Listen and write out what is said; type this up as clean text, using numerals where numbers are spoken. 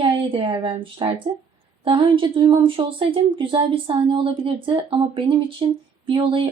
Hikayeye değer vermişlerdi. Daha önce duymamış olsaydım güzel bir sahne olabilirdi ama benim için bir olayı